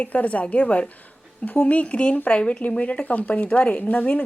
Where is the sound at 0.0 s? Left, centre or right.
Left.